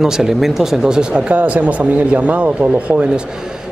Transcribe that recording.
Elementos. Entonces acá hacemos también el llamado a todos los jóvenes.